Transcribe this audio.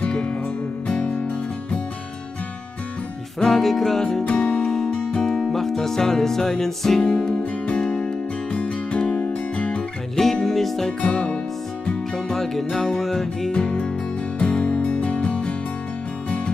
Abgehauen. Ich frage gerade dich, macht das alles einen Sinn? Mein Leben ist ein Chaos, schau mal genauer hin.